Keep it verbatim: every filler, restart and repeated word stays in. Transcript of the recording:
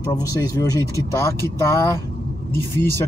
Pra vocês verem o jeito que tá, que tá difícil.